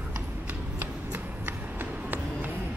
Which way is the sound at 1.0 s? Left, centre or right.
Right.